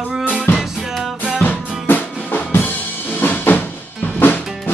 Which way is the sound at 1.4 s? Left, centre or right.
Left.